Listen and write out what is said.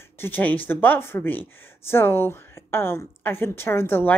to change the bulb for me. So I can turn the light.